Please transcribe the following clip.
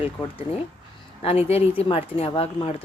ಹೇಳ್ಕೊಡ್ತೀನಿ. ನಾನು ಇದೇ ರೀತಿ ಮಾಡ್ತೀನಿ ಯಾವಾಗ ಮಾಡಿದ್ರು.